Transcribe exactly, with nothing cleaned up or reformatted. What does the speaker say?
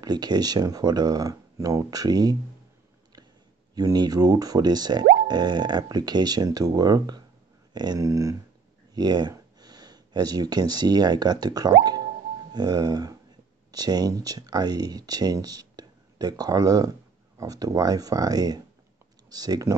Application for the Note three. You need root for this uh, application to work. And yeah, as you can see, I got the clock uh, change. I changed the color of the Wi-Fi signal.